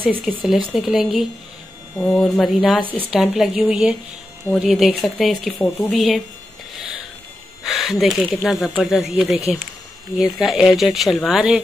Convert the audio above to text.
से इसकी स्लीव्स निकलेंगी और मरीनास स्टैंप लगी हुई है और ये देख सकते हैं इसकी फ़ोटो भी है। देखें कितना ज़बरदस्त, ये देखें ये इसका एयरजेट शलवार है।